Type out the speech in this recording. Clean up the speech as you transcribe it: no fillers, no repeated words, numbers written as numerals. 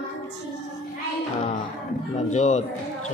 Nah, lanjut.